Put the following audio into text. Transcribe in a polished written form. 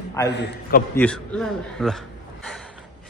I will come use. ल।